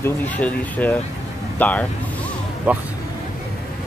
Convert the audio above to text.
Doen, die is daar. Wacht.